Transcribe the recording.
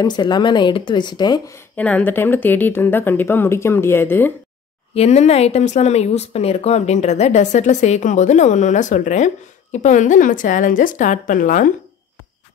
Items எல்லாமே நான் எடுத்து வச்சுட்டேன். ஏன்னா அந்த டைமில் தேடிட்டு இருந்தால் கண்டிப்பாக முடிக்க முடியாது. என்னென்ன ஐட்டம்ஸ்லாம் நம்ம யூஸ் பண்ணியிருக்கோம் அப்படின்றத டெசர்ட்டில் சேர்க்கும்போது நான் ஒன்று ஒன்றா சொல்கிறேன். இப்போ வந்து நம்ம சேலஞ்சை ஸ்டார்ட் பண்ணலாம்.